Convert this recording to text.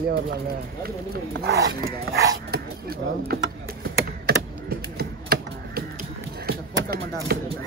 வெளியே வரலாம்ல. ஆ? போட்டோ மட்டும் அனுப்பிச்சிருக்கேன்.